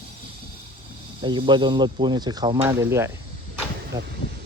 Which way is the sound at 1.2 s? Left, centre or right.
Centre.